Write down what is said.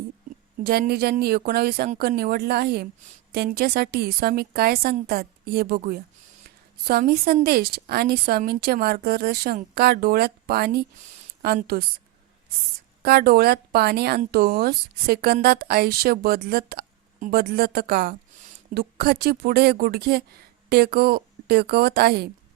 ज्यांनी ज्यांनी 19 अंक निवडला आहे त्यांच्यासाठी स्वामी काय सांगतात हे बघूया. स्वामी संदेश आणि स्वामींचे मार्गदर्शन. का डोळ्यात पाणी आणतोस? का डोळ्यात पाणी आणतोस? सेकंदात आयुष्य बदलत बदलत का? दुःखाची पुढे गुडघे टेकवत आहे.